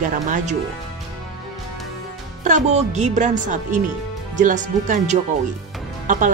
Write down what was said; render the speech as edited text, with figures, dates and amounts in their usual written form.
Negara maju. Prabowo Gibran saat ini jelas bukan Jokowi. Apalagi